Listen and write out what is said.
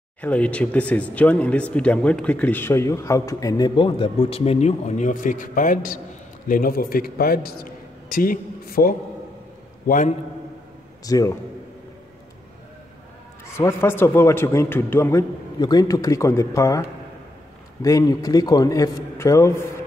Hello YouTube, this is John. In this video, I'm going to quickly show you how to enable the boot menu on your ThinkPad, Lenovo ThinkPad T410. So first of all, what you're going to do, you're going to click on the power, then you click on F12.